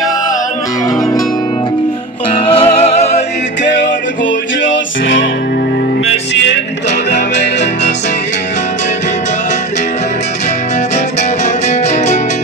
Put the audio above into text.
Ay, qué orgulloso me siento de haber nacido en mi patria.